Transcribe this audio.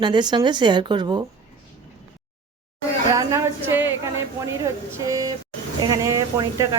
আপনাদের সঙ্গে শেয়ার করব। রান্না হচ্ছে এখানে, পনির হচ্ছে এখানে, পনিরটা।